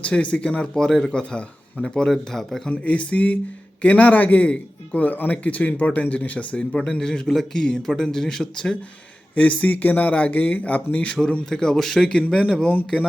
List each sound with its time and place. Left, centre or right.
0.0 s speech: left
0.8 s speech: centre
2.6 s speech: left; by 8.7 s centre
9.3 s speech: left
10.9 s speech: left